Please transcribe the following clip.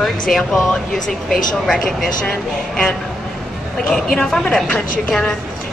For example, using facial recognition and, like, you know, if I'm going to punch you, Kenneth,